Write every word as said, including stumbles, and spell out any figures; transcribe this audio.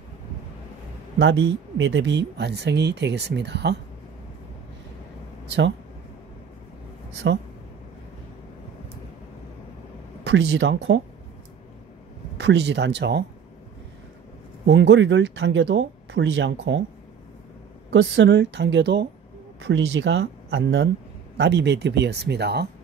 나비 매듭이 완성이 되겠습니다. 그렇죠? 그래서 풀리지도 않고 풀리지도 않죠. 원고리를 당겨도 풀리지 않고 끝선을 당겨도 풀리지가 않는 나비 매듭이었습니다.